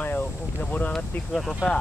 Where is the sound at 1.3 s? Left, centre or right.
Centre.